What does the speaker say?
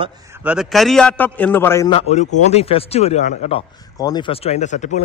അതായത് കരിയാട്ടം എന്ന് പറയുന്ന ഒരു കോന്നി ഫെസ്റ്റ് വരികയാണ് കേട്ടോ. കോന്നി ഫെസ്റ്റ് അതിന്റെ സെറ്റപ്പുകളും.